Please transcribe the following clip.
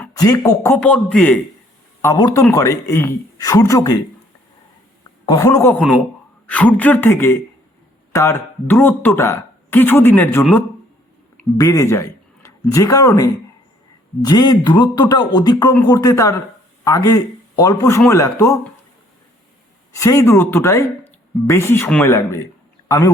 যে কক্ষপথ দিয়ে আবর্তন করে এই সূর্যকে, কখনো কখনো সূর্যের থেকে তার দূরত্বটা কিছু দিনের জন্য বেড়ে যায়, যে কারণে যে দূরত্বটা অতিক্রম করতে তার আগে অল্প সময় লাগতো, সেই দূরত্বটাই বেশি সময় লাগবে। আমি।